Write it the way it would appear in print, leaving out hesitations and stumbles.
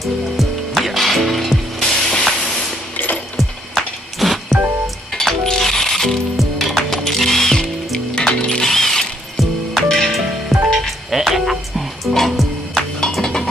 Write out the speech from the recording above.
(no speech)